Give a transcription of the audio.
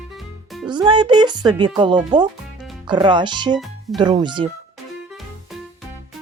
Знайди собі колобок краще друзів.